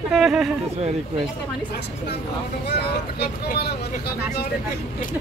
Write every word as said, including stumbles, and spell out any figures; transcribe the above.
Sesuai request.